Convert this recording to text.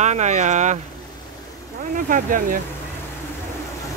Mana ya? Mana Farjan ya?